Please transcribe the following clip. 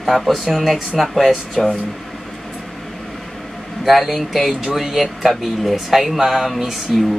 Tapos yung next na question, galing kay Juliet Cabiles. Hi ma'am, miss you.